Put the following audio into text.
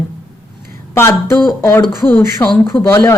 পাদ্য অর্ঘ্য শঙ্খ বলয়।